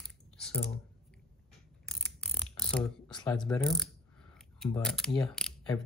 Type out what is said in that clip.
So it slides better. But yeah,